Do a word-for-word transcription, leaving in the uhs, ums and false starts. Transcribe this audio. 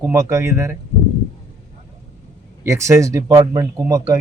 ಕುಮ್ಮಕ್ಕಾಗಿದ್ದಾರೆ, exercise department ಕುಮ್ಮಕ್ಕಾಗಿ.